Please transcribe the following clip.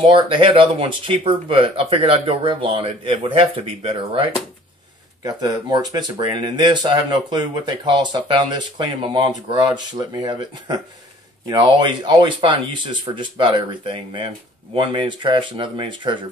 Walmart. They had other ones cheaper, but I figured I'd go Revlon. It would have to be better, right? Got the more expensive brand. And in this, I have no clue what they cost. I found this cleaning my mom's garage. She let me have it. You know, I always, always find uses for just about everything, man. One man's trash, another man's treasure.